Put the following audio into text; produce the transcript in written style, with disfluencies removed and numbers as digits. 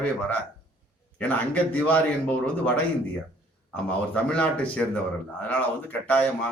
வராது. ஏன்னா அங்கத் திவாரி என்பவர் வந்து வட இந்தியர். ஆமா, அவர் தமிழ்நாட்டை சேர்ந்தவர் அல்ல. அதனால வந்து கட்டாயமாக.